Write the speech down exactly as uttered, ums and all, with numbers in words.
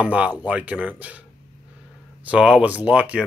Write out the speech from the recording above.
I'm not liking it. So I was lucky.